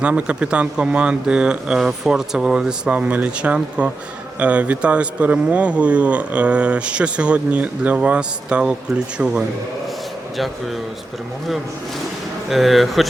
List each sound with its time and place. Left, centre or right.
0.0 s a man's voice: centre
12.5 s speech: centre